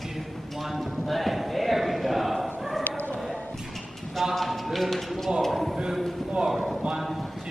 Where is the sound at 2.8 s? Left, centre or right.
Left.